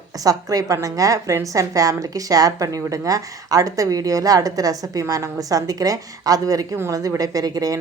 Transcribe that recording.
Subscribe பண்ணுங்கள். Friends and ஃபேமிலிக்கு share பண்ணி விடுங்க. அடுத்த வீடியோவில் அடுத்த ரெசிபிமா நான் உங்களை சந்திக்கிறேன். அது வரைக்கும் உங்களை வந்து விடைபெறுகிறேன்.